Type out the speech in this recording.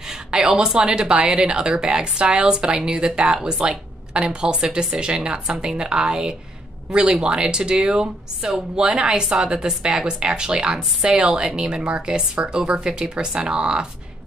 I almost wanted to buy it in other bag styles, but I knew that that was like an impulsive decision, not something that I really wanted to do. So when I saw that this bag was actually on sale at Neiman Marcus for over 50% off,